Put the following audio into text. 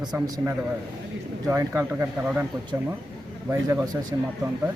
సమస్య మీద joint collector గారు కలవడానికి వచ్చాము. వైజాగ్ అసోసియేషన్ మొత్తం అంతా.